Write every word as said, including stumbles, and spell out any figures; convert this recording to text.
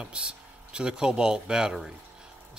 Amps to the cobalt battery.